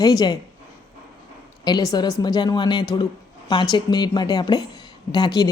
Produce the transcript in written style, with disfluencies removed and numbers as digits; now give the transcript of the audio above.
થઈ જાય એટલે સરસ મજાનું આને થોડુંક 5એક મિનિટ માટે આપણે ઢાંકી.